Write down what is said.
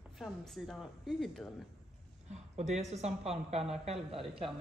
Framsidan av Idun. Och det är Susanne Palmstierna själv där i klänning.